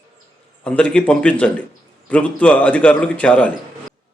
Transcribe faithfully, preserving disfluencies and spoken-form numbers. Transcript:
అందరికీ పంపించండి, ప్రభుత్వ అధికారులకు చేరాలి.